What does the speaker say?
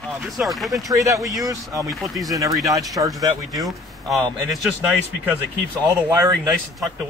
This is our equipment tray that we use. We put these in every Dodge Charger that we do. And it's just nice because it keeps all the wiring nice and tucked away.